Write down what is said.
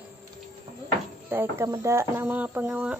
Kitai ka meda nama pengawa.